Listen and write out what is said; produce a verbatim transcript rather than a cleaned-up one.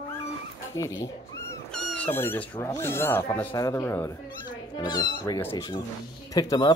Kitty. Somebody just dropped these off on the side of the road. And the radio station picked them up.